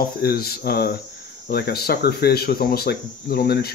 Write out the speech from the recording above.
Is like a sucker fish with almost like little miniature